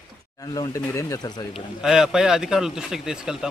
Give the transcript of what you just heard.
దానిలో ఉంటే మీరు ఏం చేస్తారు సార్ ఇప్పుడు? పై అధికారుల దృష్టికి తీసుకెళ్తాం.